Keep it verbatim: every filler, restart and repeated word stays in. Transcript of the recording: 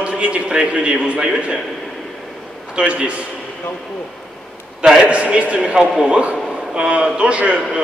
Этих троих людей вы узнаете? Кто здесь? Михалков. Да, это семейство Михалковых. Э, тоже.